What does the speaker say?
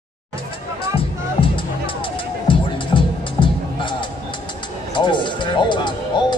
Oh, oh, oh.